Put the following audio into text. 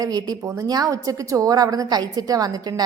വീട്ടിൽ പോന്നു. ഞാൻ ഉച്ചക്ക് ചോറ് അവിടെ നിന്ന് കഴിച്ചിട്ടാണ് വന്നിട്ടുണ്ടായിരുന്നു.